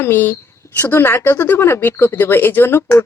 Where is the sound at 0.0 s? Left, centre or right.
Left.